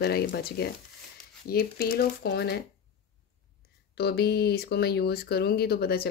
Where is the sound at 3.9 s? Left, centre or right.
Left.